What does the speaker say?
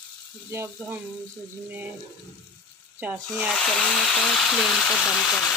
जब हम सूजी में चाशनी ऐड करेंगे तो फ्लेम को बंद कर।